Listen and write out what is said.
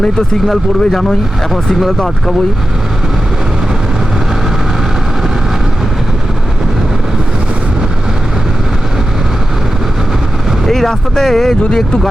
এই তো সিগন্যাল পড়বে জানোই, এখন সিগন্যাল তো আটকাবোই। এই রাস্তাতে যদি একটু